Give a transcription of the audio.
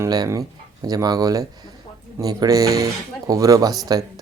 आणलं आहे आम्ही, म्हणजे मागवलं आहे. आणि इकडे खोबरं भाजतायत.